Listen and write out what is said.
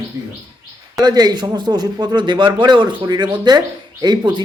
যে এই সমস্ত ওষুধপত্র দেওয়ার পরে ওর শরীরের মধ্যে এই।